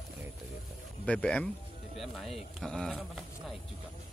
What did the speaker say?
Gitu. BBM? BBM naik. Kan pasti naik juga.